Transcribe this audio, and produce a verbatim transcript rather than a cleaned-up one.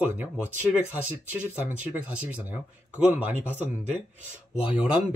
거든요. 뭐 칠백사십, 칠십사면 칠백사십이잖아요. 그거는 많이 봤었는데 와, 열한.